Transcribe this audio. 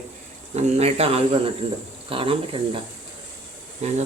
നന്നായിട്ട് ആവി വന്നിട്ടുണ്ട്. കാണാൻ പറ്റണ്ട. ഞാൻ.